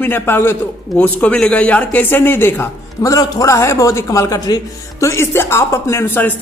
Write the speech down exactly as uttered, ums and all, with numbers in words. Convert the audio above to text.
भी नहीं पाओगे तो वो उसको भी लगेगा यार कैसे नहीं देखा, तो मतलब थोड़ा है बहुत ही कमाल का ट्रिक। तो इससे आप अपने अनुसार।